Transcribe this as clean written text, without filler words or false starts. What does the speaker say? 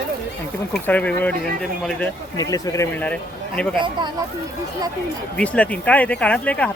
आणखी पण खूप सारे वेगवेगळ्या डिझाईनचे तुम्हाला इथे नेकलेस वगैरे मिळणार आहे. आणि बघा. 20ला 3. 20ला 3. काय आहे ते, कानातले का?